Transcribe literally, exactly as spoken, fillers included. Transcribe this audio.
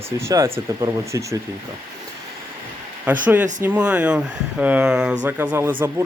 Освіщається тепер вообще чотенько. А що я знімаю? Е, заказали забор.